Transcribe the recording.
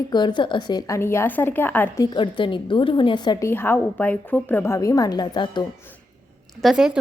कर्ज असेल आणि यासारख्या आर्थिक अडचणी दूर होण्यासाठी हा उपाय खूप प्रभावी मानला जातो. तसेच.